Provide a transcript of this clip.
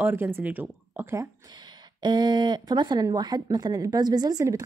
organs اللي جوا، okay. فمثلا واحد مثلا ال blood vessels اللي.